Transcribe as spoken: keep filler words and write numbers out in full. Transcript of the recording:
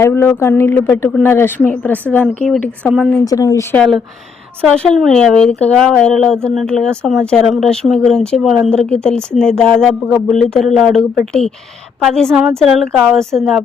లైవ్లో కన్నీళ్లు పెట్టుకున్న రష్మి. ప్రస్తుతానికి వీటికి సంబంధించిన విషయాలు సోషల్ మీడియా వేదికగా వైరల్ అవుతున్నట్లుగా సమాచారం. రష్మి గురించి మనందరికీ తెలిసిందే. దాదాపుగా బుల్లితెరలో అడుగుపెట్టి పది సంవత్సరాలు కావస్తుంది.